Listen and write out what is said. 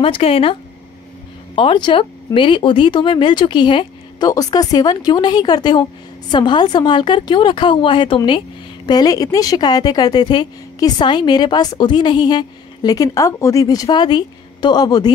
समझ गए ना? और जब मेरी उदी तुम्हें मिल चुकी है तो उसका सेवन क्यों नहीं करते हो? संभाल संभाल कर क्यों रखा हुआ है तुमने? पहले इतनी शिकायतें करते थे कि साईं मेरे पास उदी नहीं है, लेकिन अब उदी भिजवा दी तो अब उदी।